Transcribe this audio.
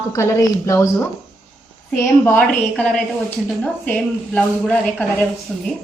Colour ఈ blouse same border ఏ colour అయితే వచ్చింటుందో same blouse కూడా అదే కలరే వస్తుంది.